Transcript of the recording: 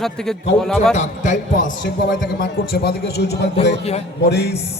থেকে বল আবার। Time pass, Sheikh বাবাই তাকে মার্ক করছে, বাদিকে সুইচ করে কি হয়? মরিস।